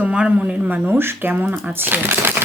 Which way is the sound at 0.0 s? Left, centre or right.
Centre.